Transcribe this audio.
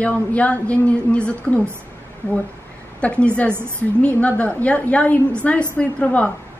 Я не заткнусь. Вот. Так нельзя с людьми. Надо. Я им знаю свои права.